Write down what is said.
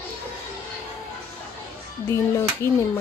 దీనిలోకి.